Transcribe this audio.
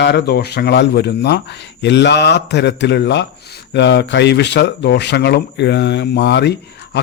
ദോഷങ്ങളാൽ വരുന്ന എല്ലാ തരത്തിലുള്ള കൈവിഷ ദോഷങ്ങളും മാറി.